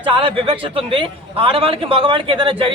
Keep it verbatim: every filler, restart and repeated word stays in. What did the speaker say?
చాలా వివక్షత ఉంది. ఆడవాళ్ళకి మగవాళ్ళకి ఏదైనా జరిగి.